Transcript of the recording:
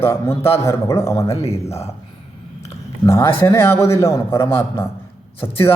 ಮುಂತಾದ ಧರ್ಮಗಳು ಅವನಲ್ಲಿ ಇಲ್ಲ. ನಾಶನೇ ಆಗೋದಿಲ್ಲ ಅವನು ಪರಮಾತ್ಮ. ಸಚ್ಚಿದಾನಂದ.